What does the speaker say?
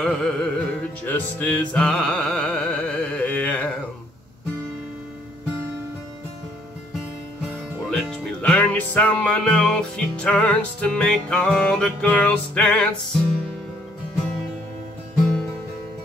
Just as I am. Well, let me learn you some. I know a few turns to make all the girls dance.